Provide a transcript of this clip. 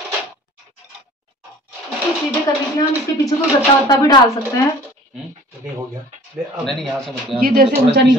इसको सीधे करने के लिए हम इसके पीछे कोई गत्ता वत्ता भी डाल सकते हैं। नहीं हो गया। नहीं, यहाँ से मत, ये जैसे ऊंचा।